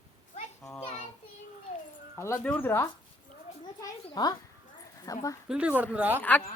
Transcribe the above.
అల్లా దేవుడిదిరా. అబ్బా. పిల్లి కొడుతుందిరా.